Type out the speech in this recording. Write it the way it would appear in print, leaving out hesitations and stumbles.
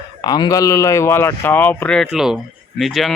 అంగళ్ళలో ఇవాళ టాప్ రేట్లు నిజంగా.